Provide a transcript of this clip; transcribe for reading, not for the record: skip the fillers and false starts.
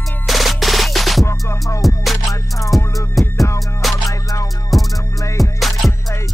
Fuck a hoe with my tone, little big dog, all night long, on the blade, tryna get paid.